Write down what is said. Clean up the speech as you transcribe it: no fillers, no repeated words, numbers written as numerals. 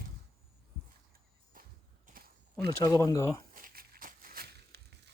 오늘 작업한 거.